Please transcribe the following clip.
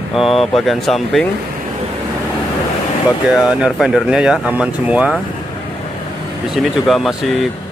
Bagian samping, bagian rear fendernya ya aman semua. Di sini juga masih